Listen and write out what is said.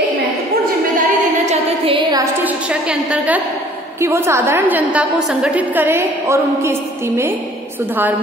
एक महत्वपूर्ण जिम्मेदारी देना चाहते थे राष्ट्रीय शिक्षा के अंतर्गत कि वो साधारण जनता को संगठित करे और उनकी स्थिति में सुधार।